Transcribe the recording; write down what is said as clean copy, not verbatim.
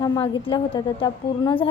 मागितल्या होत्या तर त्या पूर्ण झाल्या.